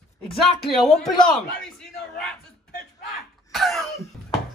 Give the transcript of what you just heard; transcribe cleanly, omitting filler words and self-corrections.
Exactly, I won't be long. Bloody see no rats, it's pitch black.